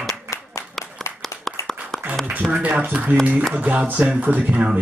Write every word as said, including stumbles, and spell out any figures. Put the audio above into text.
And it turned out to be a godsend for the county.